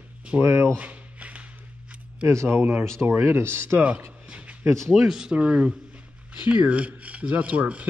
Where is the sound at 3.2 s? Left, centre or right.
Right.